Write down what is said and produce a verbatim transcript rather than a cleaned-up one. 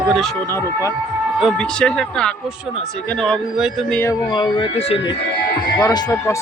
করে সোনা রূপা এবং বিশেষ একটা আকর্ষণ আছে এখানে, অবিবাহিত মেয়ে এবং অবিবাহিত ছেলে পরস্পর।